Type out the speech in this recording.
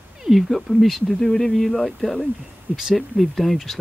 You've got permission to do whatever you like, darling, except live dangerously.